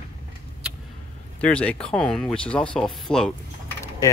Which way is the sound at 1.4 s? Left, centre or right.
Centre.